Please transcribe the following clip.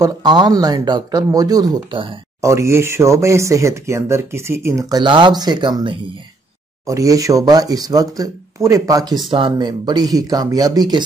पर online doctor मौजूद होता है और ये शोबे सेहत के अंदर किसी इनकलाब से कम नहीं है। और ये शोबा इस वक्त पूरे पाकिस्तान में बड़ी ही कामयाबी के।